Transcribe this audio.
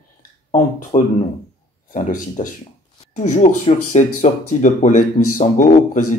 Entre nous. Fin de citation. Toujours sur cette sortie de Paulette Missambo,